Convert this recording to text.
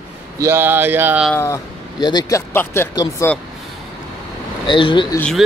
Il y a des cartes par terre comme ça. Et je vais.